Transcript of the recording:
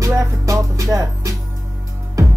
Who ever thought of that?